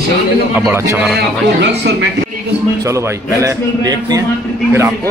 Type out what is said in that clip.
अब बड़ा अच्छा कर रखा भाई। चलो भाई पहले देखते हैं फिर आपको।